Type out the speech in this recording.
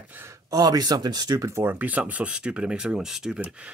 Oh, be something stupid for him. Be something so stupid it makes everyone stupid.